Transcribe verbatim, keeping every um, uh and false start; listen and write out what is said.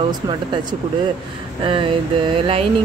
Blouse மட்டும் தைச்சி கொடு, இது லைனிங்.